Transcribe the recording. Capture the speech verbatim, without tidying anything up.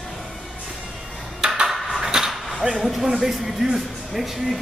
All right, and what you wanna basically do is make sure you